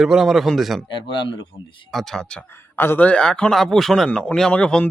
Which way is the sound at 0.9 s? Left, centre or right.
Left.